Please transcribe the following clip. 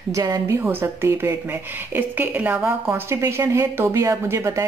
जलन भी हो सकती है पेट में। इसके अलावा कॉन्स्टिपेशन है तो भी आप मुझे बताएं।